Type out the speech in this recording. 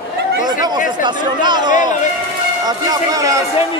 Lo dejamos estacionado aquí afuera.